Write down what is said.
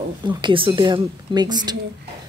Okay, so they are mixed.